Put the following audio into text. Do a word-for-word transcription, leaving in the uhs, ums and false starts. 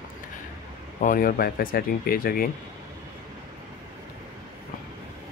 On your Wi-Fi setting page again.